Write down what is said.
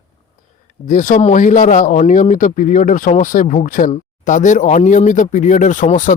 যেসব মহিলারা অনিয়মিত পিরিয়ডের সমস্যায় ভুগছেন, তাদের অনিয়মিত পিরিয়ডের সমস্যা।